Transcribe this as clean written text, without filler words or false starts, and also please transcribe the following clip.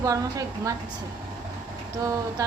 বরমশাই ঘুমাচ্ছে, তো তার।